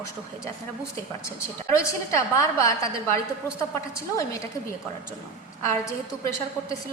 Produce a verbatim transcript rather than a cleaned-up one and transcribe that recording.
কষ্ট হয়ে যায়, আপনারা বুঝতেই পারছেন সেটা। আর ওই ছেলেটা বারবার তাদের বাড়িতে প্রস্তাব পাঠাচ্ছিল ওই মেয়েটাকে বিয়ে করার জন্য। আর যেহেতু প্রেশার করতেছিল।